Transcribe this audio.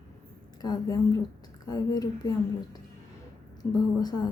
काव्यामृत, काव्यरूपी अमृत. भवसागर.